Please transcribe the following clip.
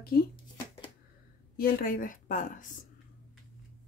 Aquí. Y el Rey de Espadas.